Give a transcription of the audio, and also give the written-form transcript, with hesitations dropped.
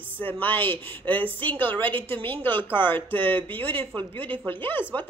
My single ready to mingle card. Beautiful, beautiful. Yes, what